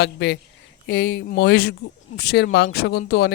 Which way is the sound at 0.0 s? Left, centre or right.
Left.